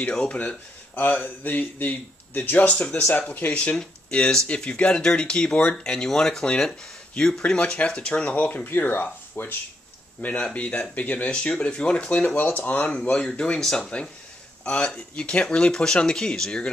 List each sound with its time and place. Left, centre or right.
0.1 s speech: centre
0.4 s speech: left
4.1 s speech: left
8.6 s speech: left
10.3 s speech: left
12.4 s speech: left
13.4 s speech: centre